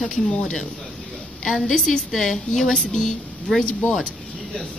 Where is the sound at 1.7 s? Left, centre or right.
Centre.